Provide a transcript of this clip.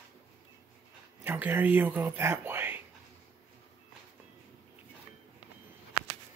Now, Gary, you'll go that way.